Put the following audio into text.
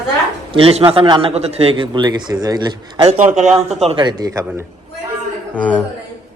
ইলিশ মাছ আমি রান্না করতে থুয়ে ভুলে গেছি যে ইলিশ, আরে তরকারি আনতে, তরকারি দিয়ে খাবে না। হ্যাঁ।